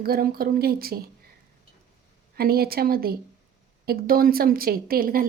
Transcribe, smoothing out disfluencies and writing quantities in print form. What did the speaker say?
गरम करून घ्यायची आणि याच्यामध्ये 1-2 चमचे तेल घाल.